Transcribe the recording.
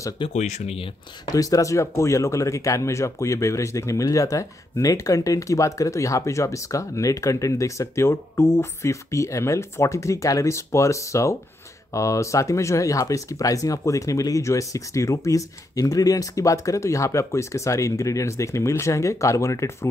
सकते हो, कोई इशू नहीं है। तो इस तरह से जो आपको येलो कलर के कैन में जो आपको ये बेवरेज देखने मिल जाता है। नेट कंटेंट की बात करें तो यहाँ पे जो आप इसका नेट कंटेंट देख सकते हो 250 ml, 43 calories पर सर्व। साथ ही में जो है यहाँ पे इसकी प्राइसिंग आपको देखने मिलेगी जो है 60 रुपीज़। इंग्रेडिएंट्स की बात करें तो यहाँ पे आपको इसके सारे इंग्रेडिएंट्स देखने मिल जाएंगे। Carbonated fruit